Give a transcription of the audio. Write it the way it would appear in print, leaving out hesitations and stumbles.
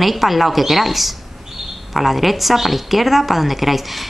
Para el lado que queráis, para la derecha, para la izquierda, para donde queráis.